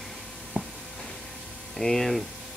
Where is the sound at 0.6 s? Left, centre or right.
Right.